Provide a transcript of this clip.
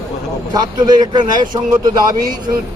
ছাত্রদের একটা ন্যায়সঙ্গত দাবি। শুধু।